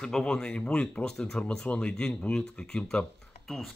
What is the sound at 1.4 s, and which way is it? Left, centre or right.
Speech, left.